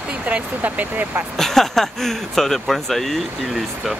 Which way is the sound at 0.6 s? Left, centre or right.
Right.